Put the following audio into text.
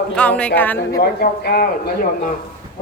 กองอำนวยการ 199นะโยมนะ